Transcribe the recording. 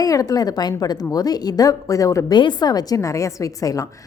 நிறைய இடத்துல இதை பயன்படுத்தும் போது இதை ஒரு பேஸாக வச்சு நிறையா ஸ்வீட் செய்யலாம்.